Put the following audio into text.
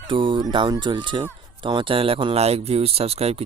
একটু ডাউন চলছে। তো আমার চ্যানেল এখন like, views, subscribe.